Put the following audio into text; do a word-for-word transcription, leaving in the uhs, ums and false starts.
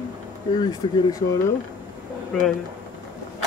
Hai visto che ore sono? Guarda.